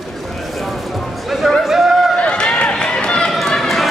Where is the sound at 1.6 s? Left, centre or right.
Centre.